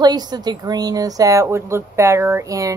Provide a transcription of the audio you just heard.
Place that the green is at would look better in.